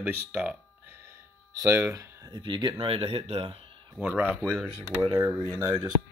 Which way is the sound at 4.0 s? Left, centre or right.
Centre.